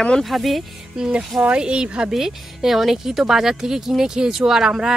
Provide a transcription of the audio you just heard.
এমনভাবে হয় এইভাবে, অনেকেই তো বাজার থেকে কিনে খেয়েছো, আর আমরা